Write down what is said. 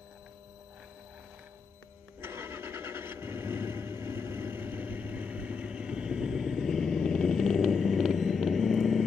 (no speech)